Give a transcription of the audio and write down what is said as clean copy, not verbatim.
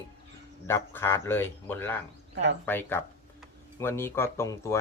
ดับขาดเลยบนล่าง ค่ะ ไปกับงวดนี้ก็ตรงตัว